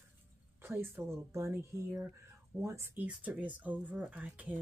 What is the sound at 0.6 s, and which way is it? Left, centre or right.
Speech, right.